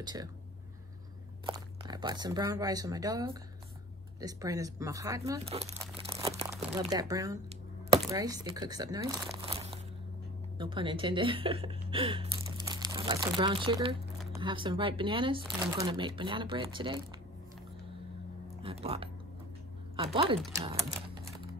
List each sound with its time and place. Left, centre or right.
0.0 s speech: centre
1.4 s a woman's voice: centre
18.6 s speech: centre